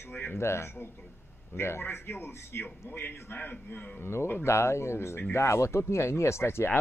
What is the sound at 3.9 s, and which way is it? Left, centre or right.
Speech, left.